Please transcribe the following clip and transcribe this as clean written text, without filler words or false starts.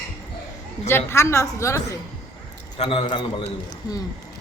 যে ঠান্ডা আছে, জ্বর আছে। ঠান্ডা ঠান্ডা ভালো যাবে। হুম।